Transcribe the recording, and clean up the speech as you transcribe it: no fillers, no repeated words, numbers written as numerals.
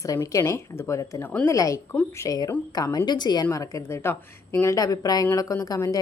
ശ്രമിക്കണേ. അതുപോലെ തന്നെ ഒന്ന് ലൈക്കും ഷെയറും കമൻറ്റും ചെയ്യാൻ മറക്കരുത് കേട്ടോ. നിങ്ങളുടെ അഭിപ്രായങ്ങളൊക്കെ ഒന്ന് കമൻറ്റ്.